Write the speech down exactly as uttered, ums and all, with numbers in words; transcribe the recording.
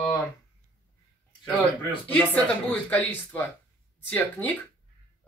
Сейчас мне придется X это будет количество тех книг,